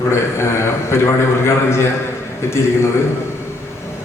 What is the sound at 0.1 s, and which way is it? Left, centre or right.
A man's voice, left.